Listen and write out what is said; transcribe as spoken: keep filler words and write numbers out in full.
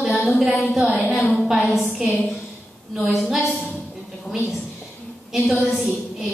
Dejando un granito de arena en un país que no es nuestro, entre comillas. Entonces sí. Eh,